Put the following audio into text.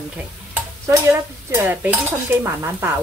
期，所以咧俾啲心機慢慢爆。